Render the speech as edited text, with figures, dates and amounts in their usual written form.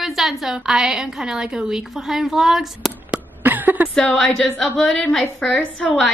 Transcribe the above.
Was done, so I am kind of like a week behind vlogs. So I just uploaded my first Hawaii.